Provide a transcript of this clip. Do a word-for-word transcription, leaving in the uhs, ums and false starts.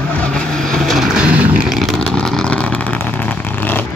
(no speech)